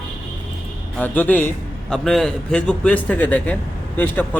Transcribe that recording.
আর যদি আপনি Facebook page থেকে দেখেন, পেজটা ফলো।